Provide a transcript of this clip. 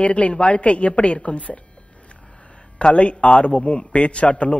நேயர்களின் வாழ்க்கை எப்படி இருக்கும் சார்? கலை ஆர்வமும் பேச்சாற்றலும்.